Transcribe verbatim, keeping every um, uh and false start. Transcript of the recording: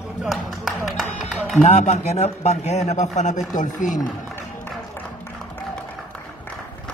Na bangena bangena abafana beDolphin.